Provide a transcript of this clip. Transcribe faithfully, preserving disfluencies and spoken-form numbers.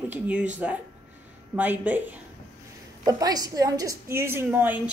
We can use that, maybe. But basically, I'm just using my